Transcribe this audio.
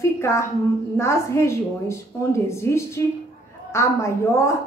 Ficar nas regiões onde existe a maior